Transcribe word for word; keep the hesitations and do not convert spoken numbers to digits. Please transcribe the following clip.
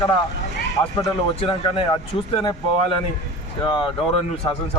ఇక్కడ హాస్పిటల్లో వచ్చినాకనే అది చూస్తేనే పోవాలని ఆ, గౌరవ శాసనసభ.